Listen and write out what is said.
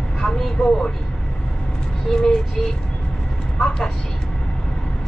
Kamigori, Himeji, Akashi.